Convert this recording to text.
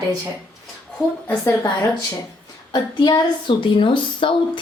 છે, ખૂબ અસરકારક છે. અત્યાર સુધીનો સૌથી.